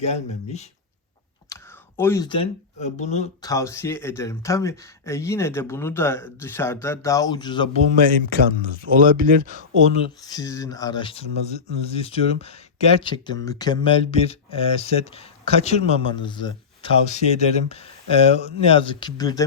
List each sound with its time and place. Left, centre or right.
0.0 s speech: left
1.5 s computer keyboard: centre
2.0 s speech: centre
3.5 s speech: centre
7.9 s speech: right
9.9 s speech: centre